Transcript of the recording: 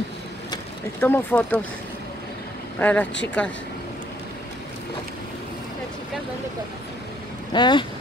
Les tomo fotos para las chicas. Las chicas no lo conocen. ¿Eh?